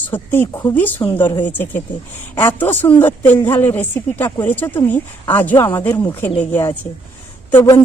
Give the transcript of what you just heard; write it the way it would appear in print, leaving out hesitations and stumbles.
সত্যিই খুবই সুন্দর হয়েছে খেতে। এত সুন্দর তেল ঝালের রেসিপিটা করেছো তুমি, আজও আমাদের মুখে লেগে আছে। তো।